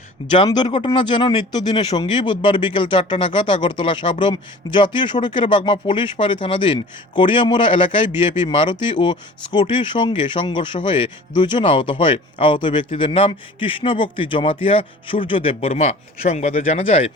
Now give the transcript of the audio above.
যান দুর্ঘটনা যেন নিত্যদিনের সঙ্গী। বুধবার বিকেল 4টা নাগাদ আগরতলা সাবরুম জাতীয় সড়কের বাগমা পুলিশ ফাঁড়ি থানাধীন কোরিয়ামুড়া এলাকায় বিএপি মারুতি ও স্কুটির সঙ্গে সংঘর্ষ হয়ে দুজন আহত হয়। আহত ব্যক্তিদের নাম কৃষ্ণভক্তি জমাতিয়া, সূর্য দেববর্মা। সংবাদে জানা যায়,